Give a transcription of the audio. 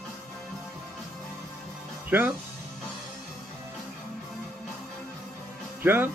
Jump. Jump.